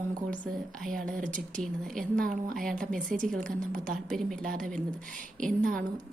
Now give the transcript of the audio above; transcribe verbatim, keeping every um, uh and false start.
Calls അയാൾ reject ചെയ്യുന്നത്? എന്നാണോ അയാളുടെ മെസ്സേജ് കേൾക്കാൻ നമുക്ക് താല്പര്യമില്ലാതെ വരുന്നത്? എന്നാണോ?